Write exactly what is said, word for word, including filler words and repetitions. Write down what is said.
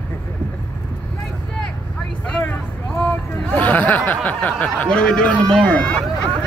Are you sick? What are we doing tomorrow?